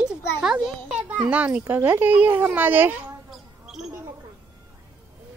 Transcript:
नानी का घर है ये हमारे।